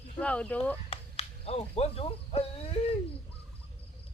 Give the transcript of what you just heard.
เว้าดู เอาบนจุงเอ้ย